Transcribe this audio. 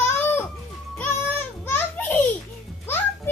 Go, Buffy! Buffy!